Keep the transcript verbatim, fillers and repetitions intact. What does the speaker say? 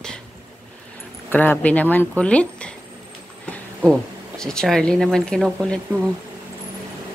Grabe naman kulit. Oh, si Charlie naman kinukulit mo.